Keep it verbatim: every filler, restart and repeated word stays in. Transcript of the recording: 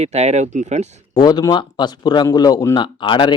తయారవుతుంది ఫ్రెండ్స్. గోధుమ పసుపు రంగులో ఉన్న ఆడ.